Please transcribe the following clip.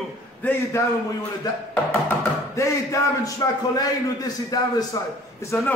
There you daven when you want to daven. There you daven Shema Koleinu, this you daven aside. It's enough.